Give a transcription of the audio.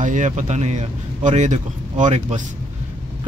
ये पता नहीं है। और ये देखो और एक बस।